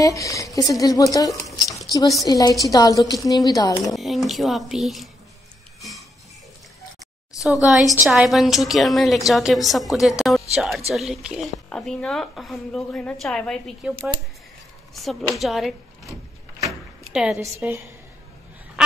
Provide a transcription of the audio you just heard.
है जैसे दिल बोलता है कि बस इलायची डाल दो, कितनी भी डाल दो। Thank you आप ही। सो गाइस चाय बन चुकी है और मैं लेके जाके सबको देता हूँ चार्जर लेके। अभी ना हम लोग है ना चाय वाय पी के ऊपर सब लोग जा रहे टेरेस पे।